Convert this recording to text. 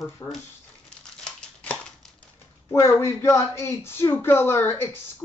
First, where we've got a two-color